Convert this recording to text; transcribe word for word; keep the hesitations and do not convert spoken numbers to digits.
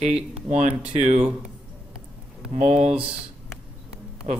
eight one two moles of